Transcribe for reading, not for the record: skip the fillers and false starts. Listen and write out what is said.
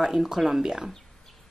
In Colombia.